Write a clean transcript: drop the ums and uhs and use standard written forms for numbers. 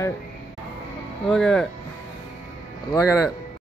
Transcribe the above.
Look at it. Look at it.